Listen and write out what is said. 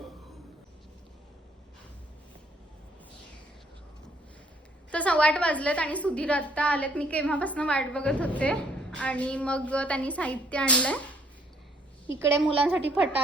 तर 8:15 वाजलेत आणि सुधीर आत्ता आलेत. मी केव्हापासून वाट बघत होते आणि मग त्यांनी साहित्य आणलंय. इकडे मुलांसाठी.